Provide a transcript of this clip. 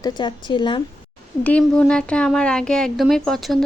চাচ্ছিলাম। ডিম ভুনাটা আমার আগে একদমই পছন্দ।